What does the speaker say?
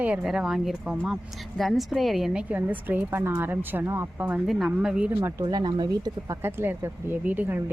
Sprayer வேறு வாங்கியிருக்கோமா. கன் sprayer என்றைக்கு வந்து ஸ்ப்ரே பண்ண ஆரம்பித்தோனோ அப்போ வந்து நம்ம வீடு மட்டும் இல்லை, நம்ம வீட்டுக்கு பக்கத்தில் இருக்கக்கூடிய வீடுகளுடைய